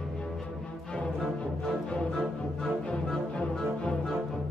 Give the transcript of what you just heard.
(no speech)